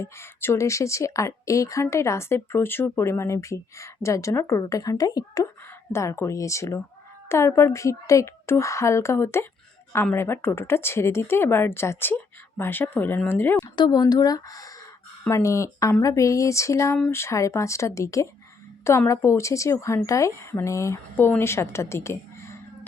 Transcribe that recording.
চলে এসেছি। আর এইখানটায় রাস্তায় প্রচুর পরিমাণে ভিড়, যার জন্য টোটোটা এখানটায় একটু দাঁড় করিয়েছিল। তারপর ভিড়টা একটু হালকা হতে আমরা এবার টোটোটা ছেড়ে দিতে এবার যাচ্ছি বাসা পৈলান মন্দিরে। তো বন্ধুরা, মানে আমরা বেরিয়েছিলাম 5:30টার দিকে, তো আমরা পৌঁছেছি ওখানটায় মানে 6:45টার দিকে।